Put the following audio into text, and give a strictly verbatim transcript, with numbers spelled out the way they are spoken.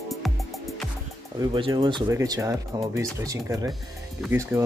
अभी बजे हुए सुबह के चार, हम अभी स्ट्रेचिंग कर रहे हैं क्योंकि इसके बाद।